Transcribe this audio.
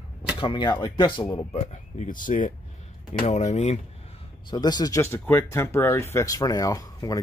Was coming out like this a little bit. You can see it. You know what I mean? So this is just a quick temporary fix for now. I'm going to